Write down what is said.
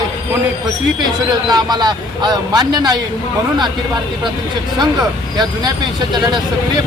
म्हणून ही फसवी पेन्शन योजना आम्हाला मान्य नाही. म्हणून अखिल भारतीय प्राथमिक शिक्षक संघ या जुन्या पेन्शनच्या लढ्यात सक्रिय.